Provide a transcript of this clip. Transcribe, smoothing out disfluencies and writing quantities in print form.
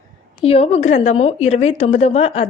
యోబు గ్రంథము 29వ.